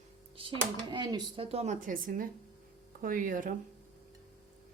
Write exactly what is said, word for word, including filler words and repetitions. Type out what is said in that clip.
Şimdi en üstte domatesimi koyuyorum.